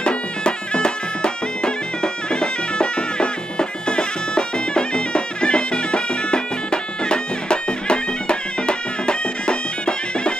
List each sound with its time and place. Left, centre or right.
0.0 s music: left